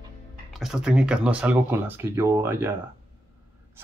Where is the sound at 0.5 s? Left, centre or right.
Centre.